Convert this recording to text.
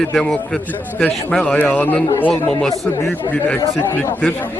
Demokratikleşme ayağının olmaması büyük bir eksikliktir.